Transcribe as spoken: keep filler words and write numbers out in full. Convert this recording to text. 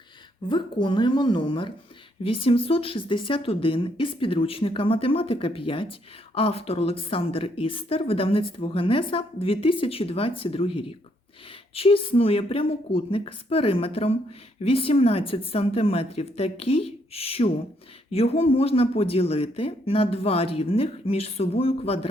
Виконуємо номер вісімсот шістдесят один із підручника «Математика п'ять», автор Олександр Істер, видавництво «Генеза», дві тисячі двадцять другий рік. Чи існує прямокутник з периметром вісімнадцять сантиметрів такий, що його можна поділити на два рівних між собою квадрати?